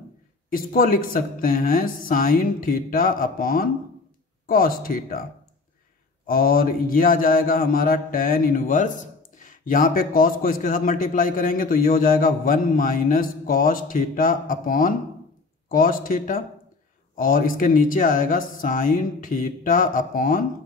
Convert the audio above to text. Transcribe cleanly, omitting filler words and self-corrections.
इसको लिख सकते हैं sine theta upon cos theta, और ये आ जाएगा हमारा टेन इनवर्स, यहाँ पे कॉस को इसके साथ मल्टीप्लाई करेंगे तो ये हो जाएगा 1 minus cos theta upon cos theta, और इसके नीचे आएगा sine theta upon.